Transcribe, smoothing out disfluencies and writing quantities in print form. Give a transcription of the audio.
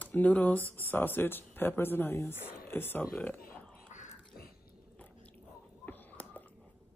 Noodles, sausage, peppers, and onions. It's so good.